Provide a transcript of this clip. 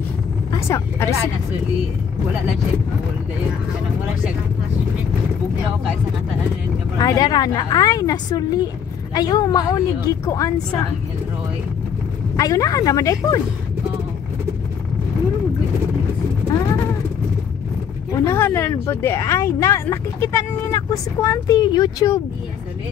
Asa? Wala na suli. Wala lang siya pool. Dayon kanang wala siya bugnaw kay sa katanan. Ay, dara na. Ay, nasuli. Ay, oh, mao ni gikuan sa Ang Elroy. Ay, unahan naman day pod. Oo. Ah. Unahan na ba di? Ay, nakikita ni nako sa kuanti YouTube. Nasuli.